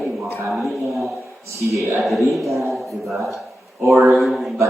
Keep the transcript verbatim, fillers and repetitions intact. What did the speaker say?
Yung mga family niya, si Ate Rina, di ba? Or yung